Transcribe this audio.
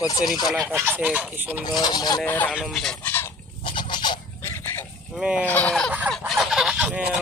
কচুরিপানা খাচ্ছে, কি সুন্দর মনের আনন্দ। মেও। মেও।